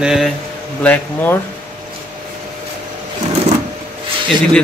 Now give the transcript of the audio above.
Blackmoor, এদিকে।